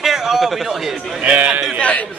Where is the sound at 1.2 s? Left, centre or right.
Right.